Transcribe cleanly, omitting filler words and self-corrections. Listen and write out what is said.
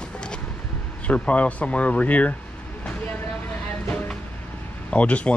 Is there a pile somewhere over here? Yeah, but I'm gonna add more. Oh, just one.